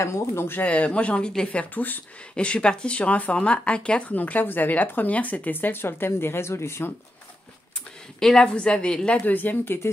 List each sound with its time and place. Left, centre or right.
0.0 s speech: left
0.6 s speech: centre; by 6.9 s left
8.2 s a woman's voice: centre
9.3 s speech: left